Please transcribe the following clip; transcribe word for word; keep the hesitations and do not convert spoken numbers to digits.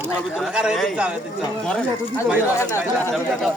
কার এদিক যাও, এদিক যাও।